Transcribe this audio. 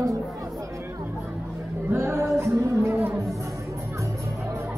As it was.